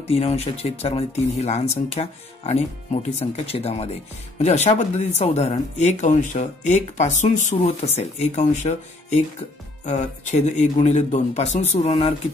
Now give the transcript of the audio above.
3 अंश छेद 4 मध्ये 3 ही लहान संख्या आणि मोठी संख्या छेदामध्ये. म्हणजे अशा पद्धतीचं उदाहरण 1 अंश 1 पासून सुरू होत असेल, 1 अंश 1 छेद 1 गुणिले 2 पासून सुरू होणार की.